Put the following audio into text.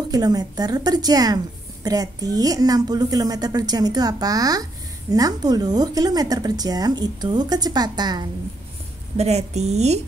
km per jam. Berarti 60 km per jam itu apa? 60 km per jam itu kecepatan. Berarti